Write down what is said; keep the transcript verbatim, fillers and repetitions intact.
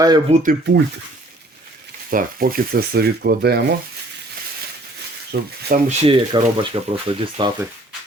Має бути пульт. Так, поки це все відкладемо. Щоб там ще є коробочка, просто дістати.